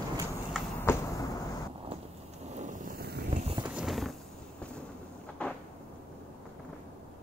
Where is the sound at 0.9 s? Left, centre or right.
Centre.